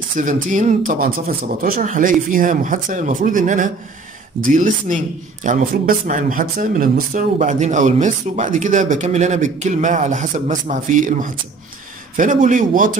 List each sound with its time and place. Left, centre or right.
0.2 s speech: right